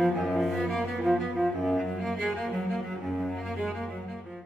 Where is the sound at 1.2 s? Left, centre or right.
Centre.